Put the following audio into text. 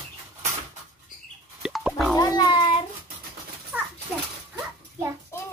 Dolar. Ya.